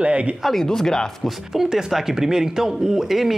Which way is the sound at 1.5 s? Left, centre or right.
Centre.